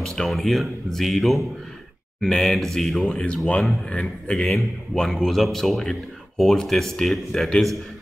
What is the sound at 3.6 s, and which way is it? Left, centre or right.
A man's voice, centre.